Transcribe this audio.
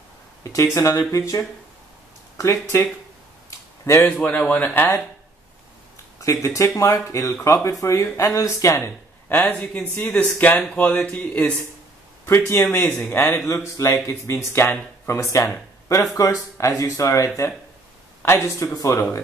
It takes another picture. Click tick. There is what I want to add. Click the tick mark, it'll crop it for you and it'll scan it. As you can see, the scan quality is pretty amazing and it looks like it's been scanned from a scanner. But of course, as you saw right there, I just took a photo of it.